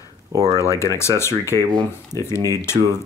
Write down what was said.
or like an accessory cable if you need two